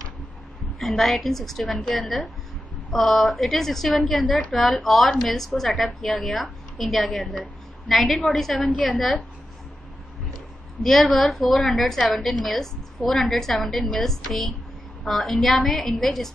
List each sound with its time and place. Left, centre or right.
0.7 s a woman's voice: centre
8.6 s a woman's voice: centre
8.9 s a woman's voice: centre
10.8 s a woman's voice: centre